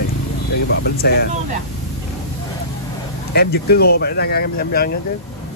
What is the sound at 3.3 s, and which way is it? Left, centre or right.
Speech, left.